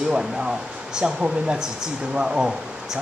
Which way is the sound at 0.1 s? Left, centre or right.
Centre.